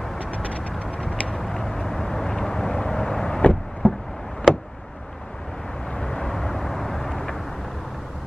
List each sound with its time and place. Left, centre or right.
0.2 s vehicle: left
1.3 s vehicle: centre
3.8 s a sound: left
5.9 s vehicle: centre